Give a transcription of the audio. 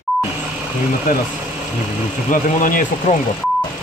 No i no teraz nie wywrócę. Poza tym ona nie jest okrągła.